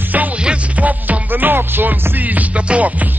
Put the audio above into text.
So henceforth from the north, so MCs step off.